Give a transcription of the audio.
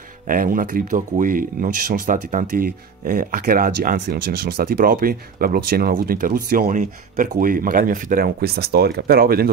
È una cripto a cui non ci sono stati tanti hackeraggi, anzi non ce ne sono stati propri, la blockchain non ha avuto interruzioni, per cui magari mi affiderei a questa storica, però vedendo